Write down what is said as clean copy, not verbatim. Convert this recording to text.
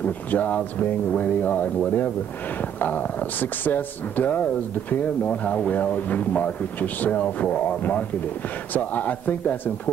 With jobs being the way they are and whatever, success does depend on how well you market yourself or are marketed. So I think that's important.